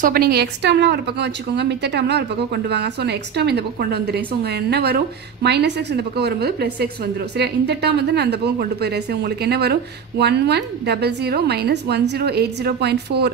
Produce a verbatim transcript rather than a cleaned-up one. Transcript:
So அப்போ நீங்கள் X டேர்ம்லாம் ஒரு பக்கம் வச்சுக்கோங்க, மித்த டேர்ம்லாம் ஒரு பக்கம் கொண்டு வாங்க. ஸோ நான் எக்ஸ் டேர்ம் இந்த பக்கம் கொண்டு வந்துடுறேன். ஸோ உங்கள் என்ன வரும்? மைனஸ் எக்ஸ் இந்த பக்கம் வரும்போது ப்ளஸ் எக்ஸ் வந்துடும். சரியா? இந்த டேர்ம் வந்து நான் அந்த பக்கம் கொண்டு போயிடுறேன். ஸோ உங்களுக்கு என்ன வரும்? One one double zero minus one zero eight zero point four.